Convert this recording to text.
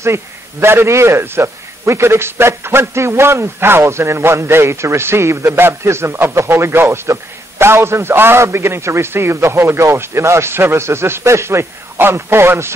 That it is. We could expect 21,000 in one day to receive the baptism of the Holy Ghost. Thousands are beginning to receive the Holy Ghost in our services, especially on foreign